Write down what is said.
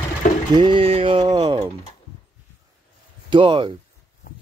Damn. Dog.